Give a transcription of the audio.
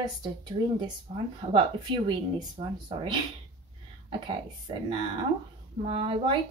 Interested to win this one. Well, if you win this one, sorry. Okay, so now my white